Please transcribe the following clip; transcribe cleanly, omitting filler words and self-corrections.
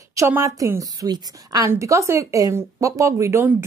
Chioma thing sweet, and because Kpokpogri don't do.